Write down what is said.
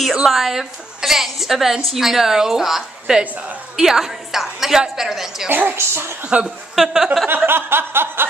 Live event, you know that, yeah. My hair's better than too. Eric, shut up.